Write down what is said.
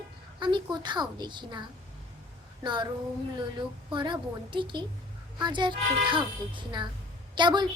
আমি কোথাও দেখি না। নরম লোলক পরা বনটিকে আজ আর কোথাও দেখি না। কেবল।